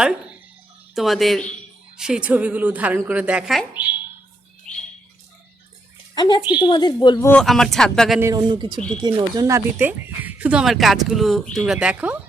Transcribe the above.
তোমাদের সেই ছবিগুলো ধারণ করে দেখায়। আমি আজকে তোমাদের বলবো আমার ছাদ বাগানের অন্য কিছুর দিকে নজর না দিতে, শুধু আমার কাজগুলো তোমরা দেখো।